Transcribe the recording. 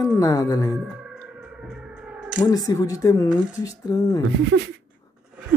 Nada, lenda. Mano, esse Rudito é muito estranho.